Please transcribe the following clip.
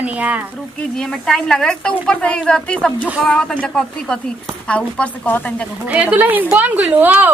रुकी जी, हमें टाइम लग रहा है तो ऊपर से अथी सब झुकवावत तन कथी कथी आ ऊपर से कहतन जब हो। ए दुल्हन बन गइल हो।